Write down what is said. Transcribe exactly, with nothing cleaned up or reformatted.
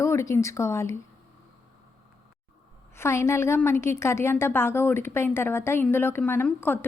ఉడికించుకోవాలి. ఫైనల్గా మనకి కర్రీ అంతా బాగా ఉడికిపోయిన తర్వాత ఇందులోకి మనం కొత్తిమీర.